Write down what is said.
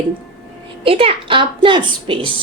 এটা আপনার স্পেস।